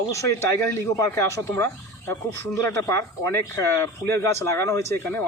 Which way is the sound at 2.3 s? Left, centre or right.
Left.